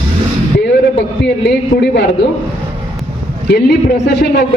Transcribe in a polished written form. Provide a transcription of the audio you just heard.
ದೇವರ ಭಕ್ತಿ ಇರಲಿ, ಕುಡಿಬಾರ್ದು. ಎಲ್ಲಿ ಪ್ರೊಸೆಷನ್ ಹೋಗ್ಬೇಕು.